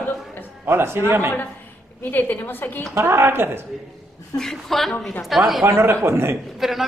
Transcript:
Hola, sí, dígame. Hola. Mire, tenemos aquí. Ah, ¿qué haces? Juan, No, mira. Juan no responde. Pero no.